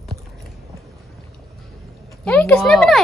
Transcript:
यार ये किसने बनाया?